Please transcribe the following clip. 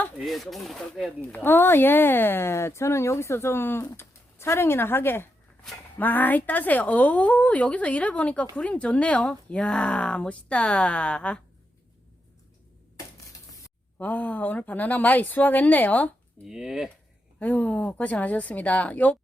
예, 조금 더 깎아야 됩니다. 예. 저는 여기서 좀 촬영이나 하게 많이 따세요. 오, 여기서 이래 보니까 그림 좋네요. 이야, 멋있다. 와, 오늘 바나나 많이 수확했네요. 예. 아유, 고생하셨습니다. 요.